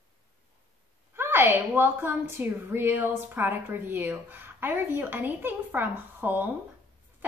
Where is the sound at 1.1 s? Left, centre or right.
Right.